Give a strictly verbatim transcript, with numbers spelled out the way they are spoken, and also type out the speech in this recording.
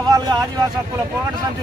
సవాల్గా ఆదివాసీ హక్కుల పోరాట సమితి.